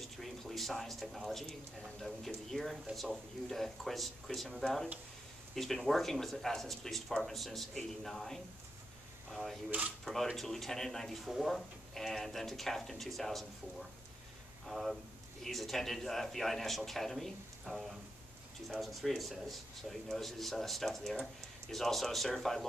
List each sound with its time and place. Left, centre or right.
0.0 s speech: centre
9.7 s speech: right
10.0 s speech: centre
14.7 s speech: centre